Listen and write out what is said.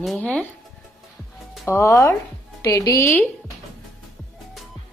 है और टेडी।